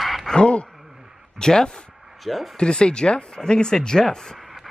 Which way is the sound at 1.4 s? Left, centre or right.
Left.